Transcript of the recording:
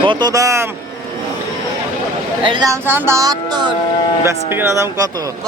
কত দাম? এর দাম সামান 72। বেচা কিনা দাম কত?